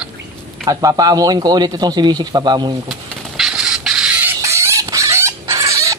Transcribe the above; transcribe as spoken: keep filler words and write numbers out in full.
At papaamuin ko ulit itong si B six, papaamuin ko.